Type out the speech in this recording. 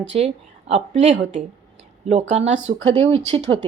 आपले होते. लोकांना सुख देऊ इच्छित होते.